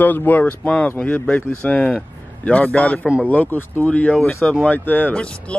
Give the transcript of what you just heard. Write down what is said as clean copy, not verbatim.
Soulja Boy response when he was basically saying, y'all got it from a local studio or something like that? Or? Which